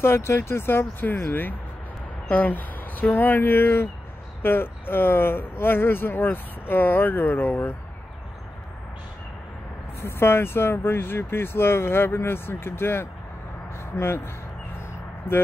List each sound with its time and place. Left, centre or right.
0.0 s speech: left
10.0 s speech: left
13.7 s speech: left